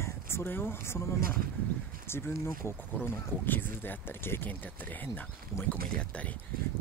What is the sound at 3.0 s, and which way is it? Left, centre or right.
Speech, left.